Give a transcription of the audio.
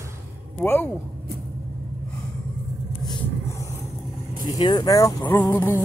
Whoa. You hear it now?